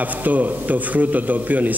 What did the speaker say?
Αυτό το φρούτο το οποίο.